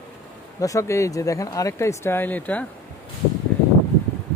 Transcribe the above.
দর্শক এই যে দেখেন আরেকটা স্টাইল এটা।